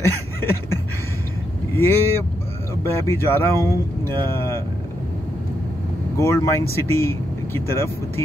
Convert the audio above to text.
ये मैं अभी जा रहा हूँ gold mine city की तरफ।